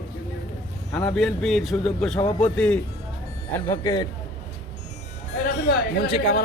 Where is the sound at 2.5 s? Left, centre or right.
Centre.